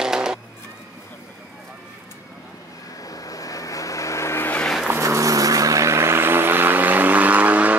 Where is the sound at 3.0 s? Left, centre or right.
Left.